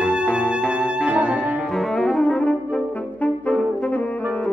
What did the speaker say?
(no speech)